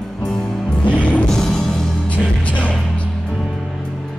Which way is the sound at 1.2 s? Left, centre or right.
Centre.